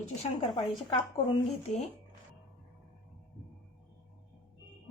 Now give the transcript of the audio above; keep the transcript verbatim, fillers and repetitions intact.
शंकरपाळीचे काप करून घेते.